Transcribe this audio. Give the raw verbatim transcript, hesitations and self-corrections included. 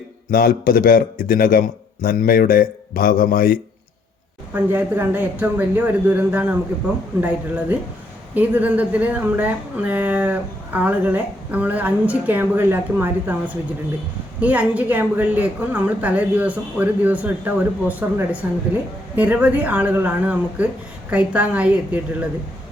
നാൽപ്പത് പേർ ഇതിനകം നന്മയുടെ ഭാഗമായി. പഞ്ചായത്ത് കണ്ട ഏറ്റവും വലിയ ഒരു ദുരന്തമാണ് നമുക്കിപ്പം ഉണ്ടായിട്ടുള്ളത്. ഈ ദുരന്തത്തിൽ നമ്മുടെ ഏഹ്, ആളുകളെ നമ്മൾ അഞ്ച് ക്യാമ്പുകളിലാക്കി മാറ്റി താമസിപ്പിച്ചിട്ടുണ്ട്. ഈ അഞ്ച് ക്യാമ്പുകളിലേക്കും നമ്മൾ തലേ ദിവസം ഒരു ദിവസം ഇട്ട ഒരു പോസ്റ്ററിന്റെ അടിസ്ഥാനത്തിൽ നിരവധി ആളുകളാണ് നമുക്ക് കൈത്താങ്ങായി എത്തിയിട്ടുള്ളത്.